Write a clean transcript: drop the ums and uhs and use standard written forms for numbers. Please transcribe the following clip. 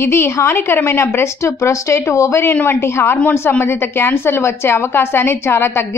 ఇది హానికరమైన breast, prostate, ovarian వంటి హార్మోన్ సంబంధిత క్యాన్సర్లు వచ్చే అవకాశాన్ని చాలా తగ్గిస్తుంది.